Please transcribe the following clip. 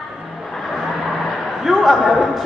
You are married.